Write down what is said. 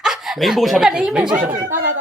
레인보우 샤베트. 레인보우 샤베트. 나.